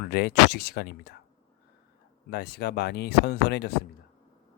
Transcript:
오늘의 주식 시간입니다. 날씨가 많이 선선해졌습니다.